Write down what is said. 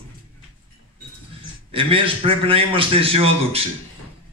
Εμείς πρέπει να είμαστε αισιόδοξοι.